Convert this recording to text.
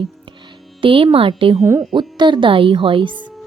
તે માટે હું ઉત્તરદાયી હોઈશ.